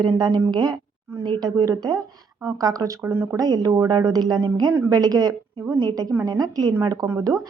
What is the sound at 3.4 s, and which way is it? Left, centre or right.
Speech, right.